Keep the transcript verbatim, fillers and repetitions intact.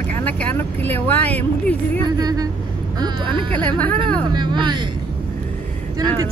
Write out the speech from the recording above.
Anaka anakile waaye mudhihi jiri, anaka anaka le mahano. Waaye.